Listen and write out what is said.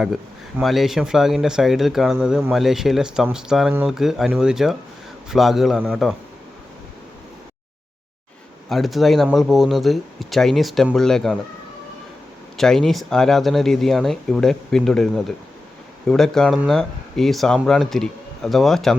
Malaysian ഫ്ലാഗിന്റെ സൈഡിൽ കാണുന്നത് മലേഷ്യയിലെ സംസ്ഥാനങ്ങൾക്ക് അനുവദിച്ച ഫ്ലാഗുകളാണ് കേട്ടോ. അടുത്തതായി നമ്മൾ പോകുന്നത് ചൈനീസ് ടെമ്പിളിലേക്കാണ്. ചൈനീസ് ആരാധന രീതിയാണ് ഇവിടെ പിന്തുടരുന്നത്. ഇവിടെ കാണുന്ന ഈ സാമ്പ്രാണിത്തിരി അഥവാ.